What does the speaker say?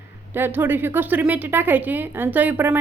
त्यात थोडीशी कस्तुरी मेथी टाकायची आणि चवीप्रमाणे.